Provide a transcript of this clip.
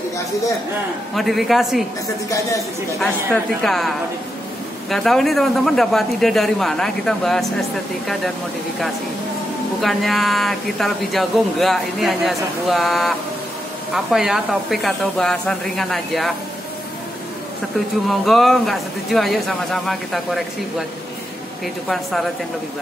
Modifikasi deh. Modifikasi. Estetikanya, estetika. Estetika. Nggak tahu ini teman-teman dapat ide dari mana kita bahas estetika dan modifikasi. Bukannya kita lebih jago, enggak. Ini hanya sebuah apa ya, topik atau bahasan ringan aja. Setuju monggo, nggak setuju ayo sama-sama kita koreksi buat kehidupan Starlet yang lebih baik.